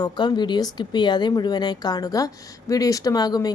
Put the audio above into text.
നോക്കാം. Video skip ചെയ്യാതെ മുഴുവനായി കാണുക. വീഡിയോ ഇഷ്ടമാകുമെങ്കിൽ.